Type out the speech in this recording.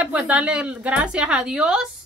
Pues darle gracias a Dios.